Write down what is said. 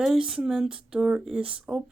Basement door is open.